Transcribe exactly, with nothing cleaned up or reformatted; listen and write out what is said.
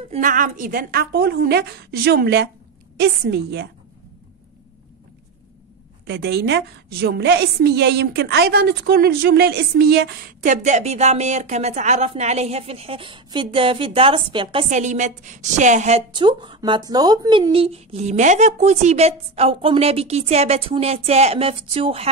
نعم، إذن أقول هنا جملة اسمية. لدينا جملة اسمية. يمكن أيضا تكون الجملة الاسمية تبدأ بضمير كما تعرفنا عليها في الح... في في الدرس في القصة. كلمة شاهدت مطلوب مني، لماذا كتبت أو قمنا بكتابة هنا تاء مفتوحة؟